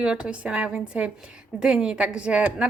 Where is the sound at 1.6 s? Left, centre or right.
Centre.